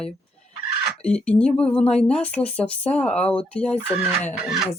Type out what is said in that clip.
І ніби вона й неслася все, а от яйця не.